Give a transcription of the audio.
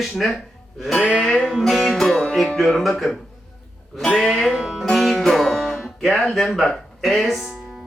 Peşine re, mi, do ekliyorum bakın. Re, mi, do. Geldim bak. Es,